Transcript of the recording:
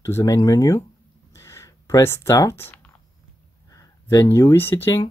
To the main menu, press Start, then UE setting.